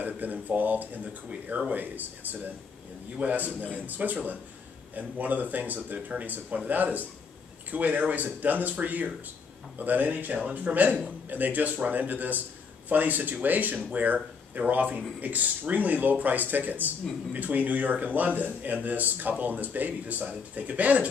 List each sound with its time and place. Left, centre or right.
0.0 s speech: right